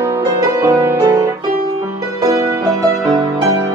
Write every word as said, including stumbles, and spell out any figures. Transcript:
(no speech)